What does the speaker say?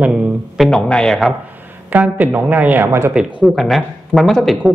มันเป็นหนองในอะครับ การติดหนองในอ่ะมันจะติดคู่กันนะ มันมักจะติดคู่